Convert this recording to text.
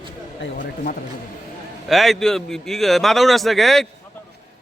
এই ওর একটু মাথা। এই মাথা উঠাস না এই।